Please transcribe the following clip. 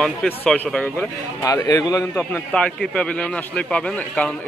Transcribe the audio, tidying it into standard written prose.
One piece 600 টাকা করে। আর এগুলো কিন্তু আপনার টার্কি প্যাভিলিয়ন আসলেই পাবেন, কারণ।